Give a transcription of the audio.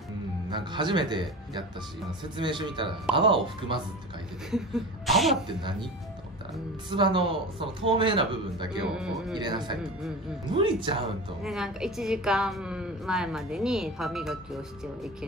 うん、なんか初めてやったし、説明書見たら泡を含まずって書いてて、泡って何と思ったら、唾のその透明な部分だけをこう入れなさいと。無理ちゃうんと。で、なんか1時間前までに歯磨きをしてはいけ